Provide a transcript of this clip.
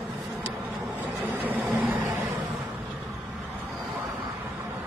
(no speech)